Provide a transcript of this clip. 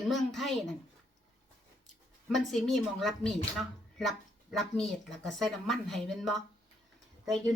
เมืองไทยนั่น มันสิมีหม่องลับมีดเนาะ ลับมีดแล้วก็ใส่น้ำมันให้แม่นบ่ แต่อยู่